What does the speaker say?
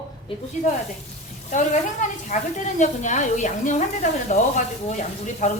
얘 또 씻어야 돼. 자, 우리가 생선이 작을 때는요, 그냥 여기 양념 한 데다 그냥 넣어가지고 양구리 바로.